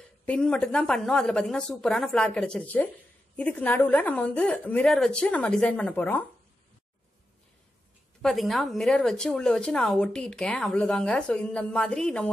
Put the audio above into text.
பின் மட்டும் தான் பண்ணோம். அதில் பார்த்தீங்கன்னா சூப்பரான ஃப்ளார் கிடைச்சிருச்சு. இதுக்கு நடுவில் நம்ம வந்து மிரர் வச்சு நம்ம டிசைன் பண்ண போகிறோம். பார்த்தீங்கன்னா மிரர் வச்சு உள்ளே வச்சு நான் ஒட்டியிருக்கேன், அவ்வளோதாங்க. ஸோ இந்த மாதிரி நம்ம